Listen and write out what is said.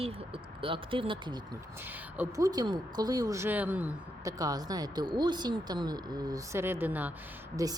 Активно квітнуть. Потім, коли вже така, знаєте, осінь, там середина десь.